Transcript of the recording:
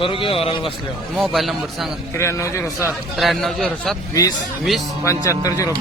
करू की वराला बसले. मोबाईल नंबर सांगा. 9307. 9307. 20. 20. 75 0.